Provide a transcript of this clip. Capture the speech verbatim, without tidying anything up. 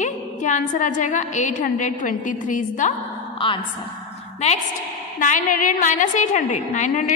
क्या answer आ जाएगा? Eight hundred twenty three is the answer. Next, nine hundred minus eight hundred, nine hundred.